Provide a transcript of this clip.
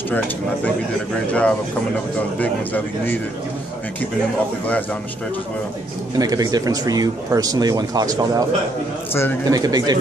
Stretch, and I think we did a great job of coming up with those big ones that we needed and keeping them off the glass down the stretch as well. Did it make a big difference for you personally when Cox fell out? Say it again. Did it make a big